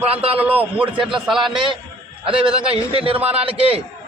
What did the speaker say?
ప్రాంతాలలో 3 సెంట్ల స్థలాన్ని, అదేవిధంగా ఇంటి నిర్మాణానికి